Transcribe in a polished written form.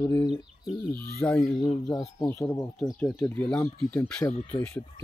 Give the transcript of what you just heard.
Który zasponsorował te dwie lampki, ten przewód, co jeszcze.